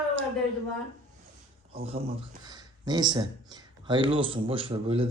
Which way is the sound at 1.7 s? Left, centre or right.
Right.